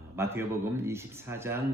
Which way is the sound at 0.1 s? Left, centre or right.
Centre.